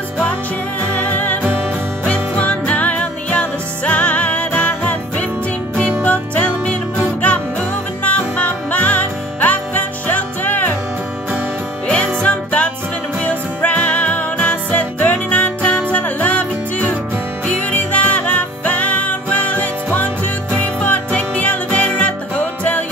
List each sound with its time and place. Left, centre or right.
0.9 s music: left
8.0 s music: left
12.2 s music: left